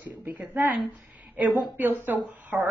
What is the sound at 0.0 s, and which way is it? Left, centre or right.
A woman's voice, right.